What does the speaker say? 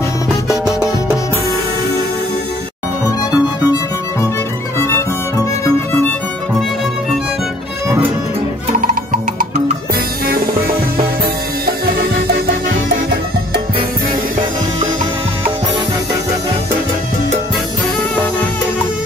(no speech)